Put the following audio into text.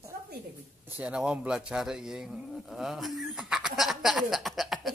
Si anak wong belajar iki.